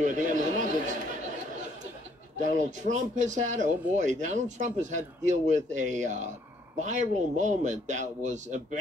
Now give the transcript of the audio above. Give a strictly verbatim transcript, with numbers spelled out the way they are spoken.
At the end of the month, it's Donald Trump has had, oh boy, Donald Trump has had to deal with a uh, viral moment that was